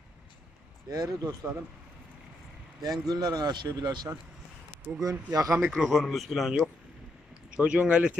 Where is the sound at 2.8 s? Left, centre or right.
Right.